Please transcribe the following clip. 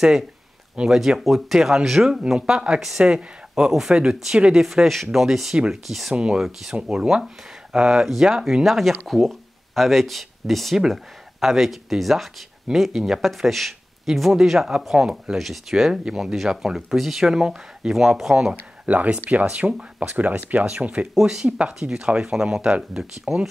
On va dire, au terrain de jeu, n'ont pas accès au fait de tirer des flèches dans des cibles qui sont au loin. Il y a une arrière-cour avec des cibles, avec des arcs, mais il n'y a pas de flèches. Ils vont déjà apprendre la gestuelle, ils vont déjà apprendre le positionnement, ils vont apprendre la respiration, parce que la respiration fait aussi partie du travail fondamental de Kihon.